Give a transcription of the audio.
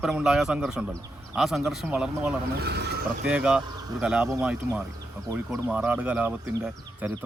പരസ്പരമുണ്ടായ സംഘർഷം ഉണ്ടല്ലോ, ആ സംഘർഷം വളർന്ന് വളർന്ന് പ്രത്യേക ഒരു കലാപമായിട്ട് മാറി. കോഴിക്കോട് മാറാട് കലാപത്തിന്റെ ചരിത്രം.